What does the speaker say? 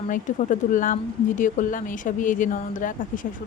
আমরা একটু ফটো তুললাম, ভিডিও করলাম, এইসবই। এই যে ননদরা, কাকি শাশুড়ি।